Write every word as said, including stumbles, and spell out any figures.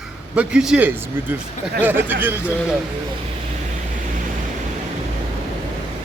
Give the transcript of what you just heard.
Bakacağız müdür. Hadi görüşürüz abi.